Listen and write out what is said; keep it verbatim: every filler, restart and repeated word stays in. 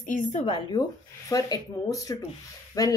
Is the value for at most two. When